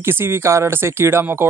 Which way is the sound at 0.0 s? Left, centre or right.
Right.